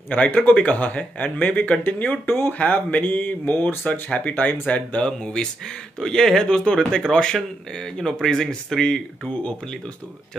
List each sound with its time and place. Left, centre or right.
0.1 s speech: left
2.2 s speech: left
2.6 s speech: left
5.0 s speech: centre